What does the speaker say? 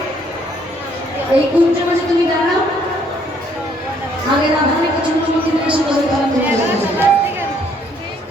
এই কুঞ্জ মাঝে তুমি দাঁড়াও, আগে রাধারানীকে চূর্ণমতি নিয়ে এসে তবে খেলা করতে।